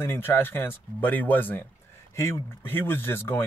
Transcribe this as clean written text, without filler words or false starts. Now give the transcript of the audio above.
Cleaning trash cans, but he wasn't. He was just going.